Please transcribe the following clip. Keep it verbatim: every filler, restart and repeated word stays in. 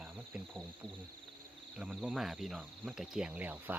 มันเป็นโพงปูน แล้วมันบ่มาพี่น้อง มันก็แจ้งแล้วฟ้า